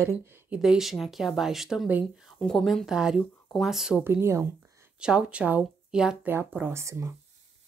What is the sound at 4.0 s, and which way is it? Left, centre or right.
Speech, right.